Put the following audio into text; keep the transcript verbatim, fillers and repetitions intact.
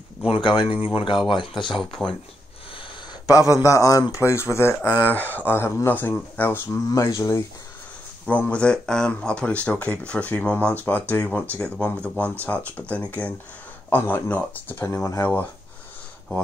Want to go in and you want to go away. That's the whole point. But other than that, I'm pleased with it. Uh, I have nothing else majorly wrong with it. Um, I'll probably still keep it for a few more months, but I do want to get the one with the one touch. But then again, I might not, depending on how I, how I